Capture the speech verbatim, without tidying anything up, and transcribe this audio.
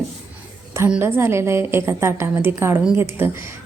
थंड झालेलं आहे, एका ताटामध्ये काढून घेतलं.